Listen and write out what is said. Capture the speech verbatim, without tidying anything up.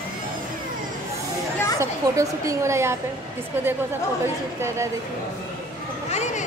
सब photo shooting हो रहा है यहाँ पे, जिसको देखो सब फोटो ही शूट कर रहा है। देखिए।